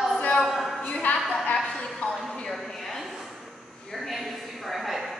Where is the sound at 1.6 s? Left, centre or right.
Centre.